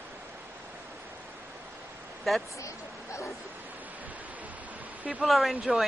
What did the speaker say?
That's people are enjoying.